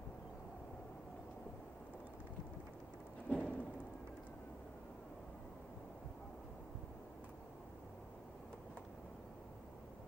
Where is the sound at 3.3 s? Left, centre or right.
Centre.